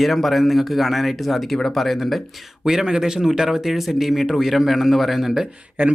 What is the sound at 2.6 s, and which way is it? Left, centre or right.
A man's voice, centre.